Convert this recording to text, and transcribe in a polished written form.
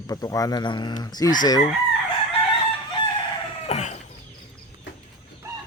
Patukanan ng sisiw.